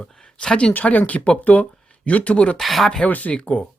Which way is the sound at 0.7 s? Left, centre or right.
Left.